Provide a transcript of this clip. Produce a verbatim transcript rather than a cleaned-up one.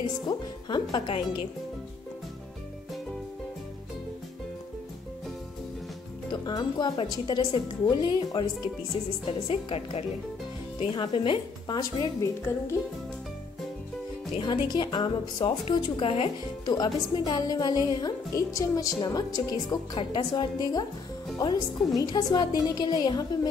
इसको हम पकाएंगे। तो आम को आप अच्छी तरह से धो लें और इसके पीसेस इस तरह से कट कर लें। तो यहाँ पे मैं पाँच मिनट वेट करूँगी। तो यहाँ देखिए आम अब सॉफ्ट हो चुका है। तो अब इसमें डालने वाले हैं हम एक चम्मच नमक, जो कि इसको खट्टा स्वाद देगा। और इसको मीठा स्वाद देने के लिए यहाँ पे मैं